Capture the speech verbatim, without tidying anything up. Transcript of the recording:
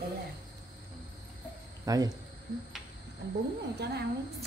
Đây nè. Nói gì? Làm bún cho nó ăn.